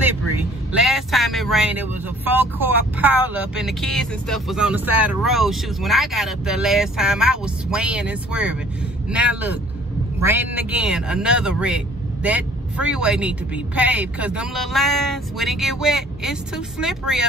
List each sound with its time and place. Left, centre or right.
0.7 s speech: centre